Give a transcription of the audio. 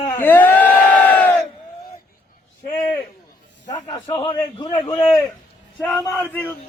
সে ঢাকা শহরে ঘুরে ঘুরে সে আমার বিরুদ্ধে।